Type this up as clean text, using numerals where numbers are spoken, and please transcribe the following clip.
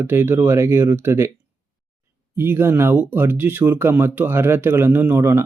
25ರವರೆಗೆ ಇರುತ್ತದೆ. ಈಗ ನಾವು ಅರ್ಜಿ ಶುಲ್ಕ ಮತ್ತು ಅರ್ಹತೆಗಳನ್ನು ನೋಡೋಣ.